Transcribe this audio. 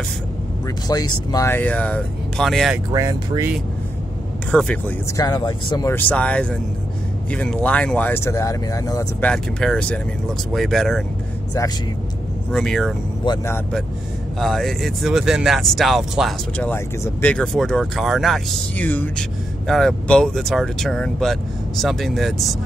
I've replaced my Pontiac Grand Prix perfectly. It's kind of like similar size and even line-wise to that. I mean, I know that's a bad comparison. I mean, it looks way better and it's actually roomier and whatnot, but it's within that style of class, which I like. It's a bigger four-door car, not huge, not a boat that's hard to turn, but something that's